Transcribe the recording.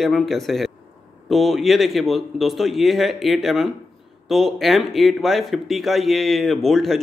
mm कैसे है। तो ये देखिए दोस्तों, ये है 8 mm। तो M8/50 का ये बोल्ट है।